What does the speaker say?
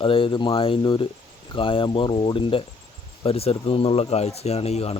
അതായത് മായന്നൂർ കായാമ്പൂവം റോഡിന്റെ പരിസരത്ത് നിന്നുള്ള കാഴ്ചയാണ് ഈ കാണുന്നത്.